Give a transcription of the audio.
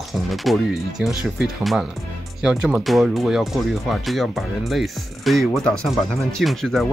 孔的过滤已经是非常慢了，要这么多，如果要过滤的话，真要把人累死。所以我打算把它们静置在外。